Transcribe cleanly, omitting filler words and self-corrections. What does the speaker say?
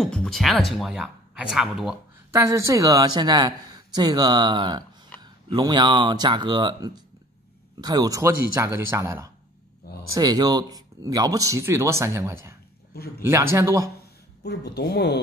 补钱的情况下还差不多。但是这个现在这个龙阳价格，它有戳记，价格就下来了，这也就了不起，最多3000块钱，不是 2000多。不是不懂吗？